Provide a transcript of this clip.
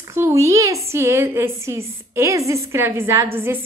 Excluir esses ex-escravizados.